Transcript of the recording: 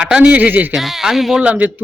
আটা নিয়ে এসেছিস কেন? আমি বললাম যে।